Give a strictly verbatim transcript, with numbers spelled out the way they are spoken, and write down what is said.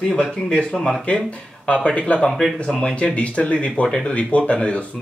Three working డేస్లో మనకి ఆ పర్టికులర్ కంప్లైంట్కి సంబంధించి digitally reported report అనేది వస్తుంది.